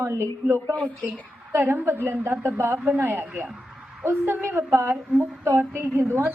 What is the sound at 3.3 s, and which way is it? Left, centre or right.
Speech, right.